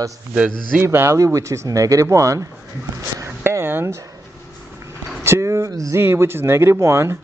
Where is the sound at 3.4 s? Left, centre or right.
Right.